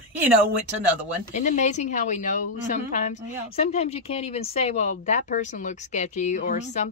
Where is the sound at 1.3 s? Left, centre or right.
Left.